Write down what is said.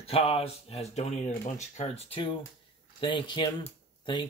Cause has donated a bunch of cards too. Thank him. Thank